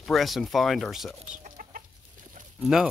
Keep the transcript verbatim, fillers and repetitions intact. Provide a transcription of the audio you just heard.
Express and find ourselves. No.